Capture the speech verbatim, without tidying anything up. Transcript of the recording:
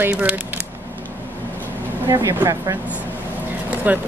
Flavored, whatever your preference. It's what